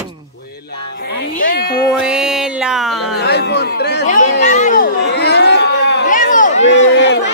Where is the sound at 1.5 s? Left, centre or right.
Left.